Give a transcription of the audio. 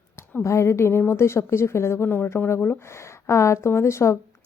বাইরে ড্রেনের মধ্যেই সব কিছু ফেলে দেবো নোংরা টোংরাগুলো। আর তোমাদের সব।